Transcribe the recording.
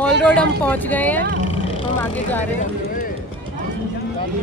Mall road हम पहुंच गए हैं, हम आगे जा रहे हैं।